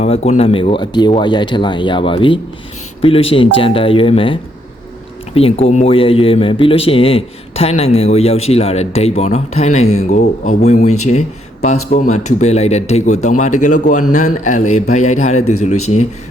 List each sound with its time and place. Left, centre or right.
0.0 s speech: left